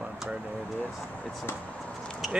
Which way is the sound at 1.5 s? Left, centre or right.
Left.